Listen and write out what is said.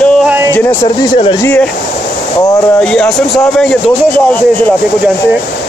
जिन्हें सर्दी से एलर्जी है। और ये आसिम साहब हैं, ये 200 साल से इस इलाके को जानते हैं।